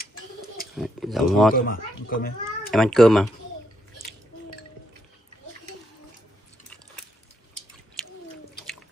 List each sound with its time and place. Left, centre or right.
0.7 s speech: centre
1.5 s a child's voice: left
2.7 s speech: centre